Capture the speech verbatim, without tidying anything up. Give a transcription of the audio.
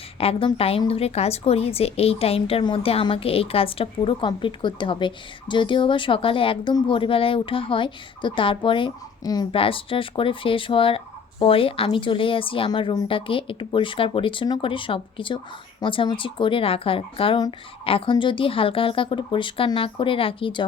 একদম টাইম ধরে কাজ করি যে এই টাইমটার মধ্যে আমাকে এই কাজটা পুরো কমপ্লিট করতে হবে। যদিও বা সকালে একদম ভোরবেলায় ওঠা হয়, তো তারপরে ব্রাশ ট্রাশ করে ফ্রেশ হওয়ার পরে আমি চলে আসি আমার রুমটাকে একটু পরিষ্কার পরিচ্ছন্ন করে সব কিছু মোছামুছি করে রাখার। কারণ এখন যদি হালকা হালকা করে পরিষ্কার না করে রাখি।